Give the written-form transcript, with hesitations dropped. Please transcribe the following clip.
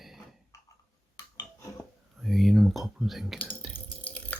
이러면 거품 생기는데.